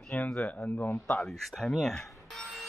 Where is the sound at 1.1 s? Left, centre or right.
Centre.